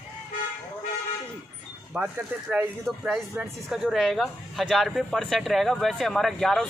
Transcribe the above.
बात करते हैं प्राइस की, तो प्राइस फ्रेंड्स इसका जो रहेगा 1000 रुपये पर सेट रहेगा। वैसे हमारा 1100।